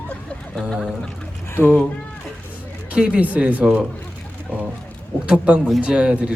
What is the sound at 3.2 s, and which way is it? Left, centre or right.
Speech, right.